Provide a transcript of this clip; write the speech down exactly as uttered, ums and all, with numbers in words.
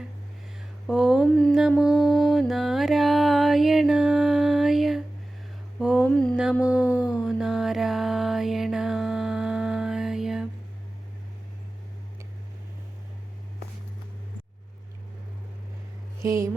ഓം നമോ നാരായണായ. ഓം നമോ നാരായണായ. ഹേ.